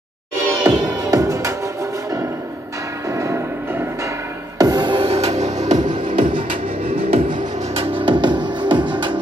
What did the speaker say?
(no speech)